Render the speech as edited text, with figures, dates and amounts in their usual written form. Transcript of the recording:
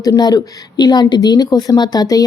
ఇలాంటి దీనికోసమా తాతయ్య?